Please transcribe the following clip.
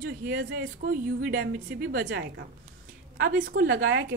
जो हेयर्स है इसको यूवी डैमेज से भी बचाएगा। अब इसको लगाया कैसे?